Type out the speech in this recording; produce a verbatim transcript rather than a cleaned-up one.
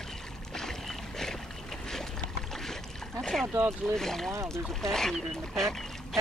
That's how dogs live in the wild. There's a pack leader, and the pack.